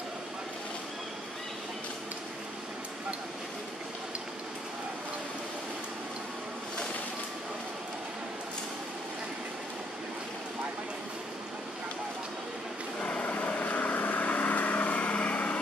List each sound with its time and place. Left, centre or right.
13.0 s vehicle: left
13.3 s vehicle: left